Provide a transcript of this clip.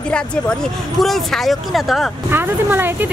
राज्यभरि पुरै छायो किन त? आज चाहिँ मलाई यति।